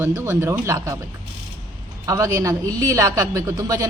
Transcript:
ಒಂದು round lock ಆಗಬೇಕು. ಅವಾಗ ಇಲ್ಲಿ ಲಾಕ್ ಆಗಬೇಕು. ತುಂಬ ಜನ.